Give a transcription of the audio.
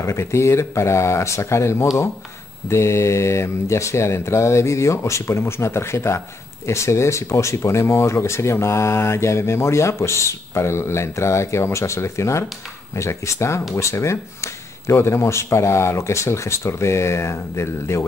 Repetir, para sacar el modo de ya sea de entrada de vídeo o si ponemos una tarjeta SD o si ponemos lo que sería una llave de memoria, pues para la entrada que vamos a seleccionar, veis, aquí está, USB. Luego tenemos para lo que es el gestor del DVD.